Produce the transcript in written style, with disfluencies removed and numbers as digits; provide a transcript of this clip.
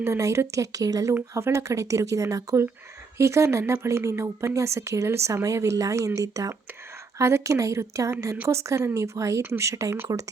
ಎಂದು ನೈಋತ್ಯ ಕೇಳಲು ಅವಳ ಕಡೆ ತಿರುಗಿದ ನಕುಲ್, ಈಗ ನನ್ನ ಬಳಿ ನಿನ್ನ ಉಪನ್ಯಾಸ ಕೇಳಲು ಸಮಯವಿಲ್ಲ ಎಂದಿದ್ದ. ಅದಕ್ಕೆ ನೈಋತ್ಯ, ನನಗೋಸ್ಕರ ನೀವು 5 ನಿಮಿಷ ಟೈಮ್ ಕೊಡ್ತೀರಾ?